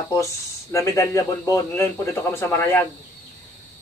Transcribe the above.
Tapos La Medalla Bonbon. Ngayon po dito kami sa Marayag.